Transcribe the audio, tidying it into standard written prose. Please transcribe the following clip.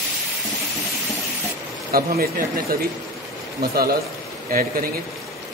अब हम इसमें अपने सभी मसाला ऐड करेंगे।